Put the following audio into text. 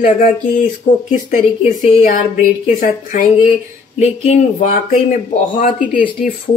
लगा कि इसको किस तरीके से यार ब्रेड के साथ खाएंगे, लेकिन वाकई में बहुत ही टेस्टी।